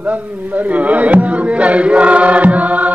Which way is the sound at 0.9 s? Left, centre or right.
Right.